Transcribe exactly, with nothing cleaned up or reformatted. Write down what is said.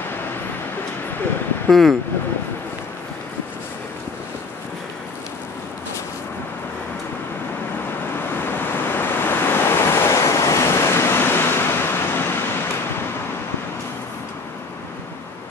うん。